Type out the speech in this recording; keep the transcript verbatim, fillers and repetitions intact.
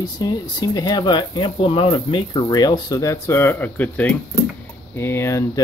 We seem, seem to have an ample amount of maker rail, so that's a, a good thing. And